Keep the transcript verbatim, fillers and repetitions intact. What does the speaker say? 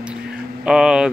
Uh,